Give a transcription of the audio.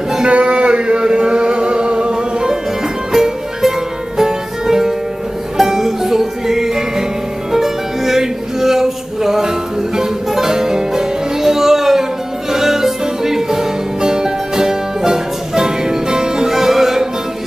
Resolvi então esperar-te, logo da solidão, podes ir quando.